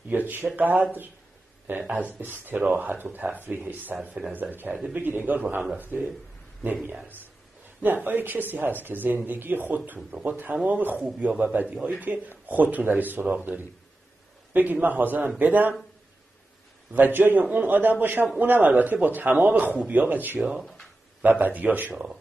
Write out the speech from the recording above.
یا چقدر از استراحت و تفریحش صرف نظر کرده، بگید انگار رو هم رفته نمیارزه. نه، آیا کسی هست که زندگی خودتون رو با تمام خوبی‌ها و بدی‌هایی که خودتون در سراغ دارید بگید من حاضرم بدم و جای اون آدم باشم، اونم البته با تمام خوبی‌ها و چیا و بدیاشا.